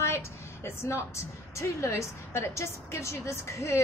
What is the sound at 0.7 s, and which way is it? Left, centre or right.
A woman's voice, left.